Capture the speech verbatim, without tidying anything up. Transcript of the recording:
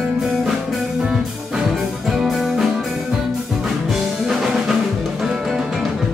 (no speech)